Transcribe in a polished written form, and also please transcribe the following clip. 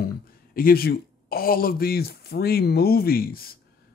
It gives you all of these free movies.